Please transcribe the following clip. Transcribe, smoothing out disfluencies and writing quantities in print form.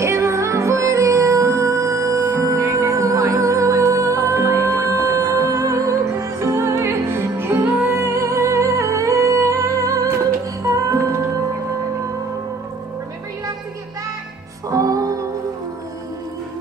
In love with you. We're doing that twice. Once with Coldplay and once with her. 'Cause I can't help Remember, you have to get back. falling.